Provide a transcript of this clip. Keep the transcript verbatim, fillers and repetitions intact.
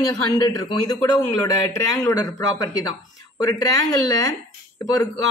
இங்கே ஹண்ட்ரட் இருக்கும். இது கூட உங்களோட ட்ரையாங்கிளோட ப்ராப்பர்ட்டி தான். ஒரு ட்ரையாங்கிளில் இப்போ ஒரு.